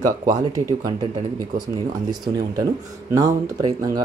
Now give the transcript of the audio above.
ఇంకా qualitative content అనేది మీకోసం నేను అందిస్తూనే ఉంటాను. నా వంతు ప్రయత్నంగా.